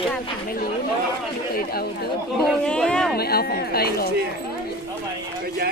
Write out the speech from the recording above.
ไม่รู้นะไม่เคยเอาเด้อ โอ้แล้ว ไม่เอาของใครหรอก